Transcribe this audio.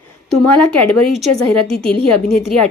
तुम्हाला कॅडबरीच्या जाहिरातीतील ही अभिनेत्री.